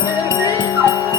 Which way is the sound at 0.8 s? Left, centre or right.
Left.